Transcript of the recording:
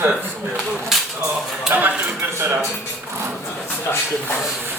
Dawaj tego pierwszy raz.